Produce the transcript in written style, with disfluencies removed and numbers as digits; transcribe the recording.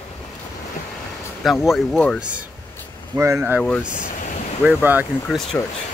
than what it was when I was way back in Christchurch.